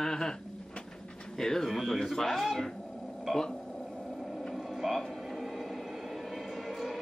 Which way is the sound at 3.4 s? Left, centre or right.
Centre.